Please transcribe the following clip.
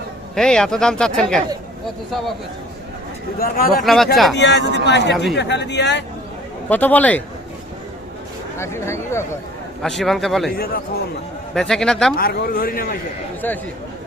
এই এত দাম চাচ্ছেন কেন? বকনা বাচ্চা গাভী। কত বলে? 80 ভাঙতে বলে। বেচা কেনার দাম?